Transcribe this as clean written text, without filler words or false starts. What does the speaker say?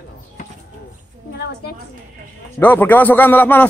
No, ¿por qué vas socando las manos?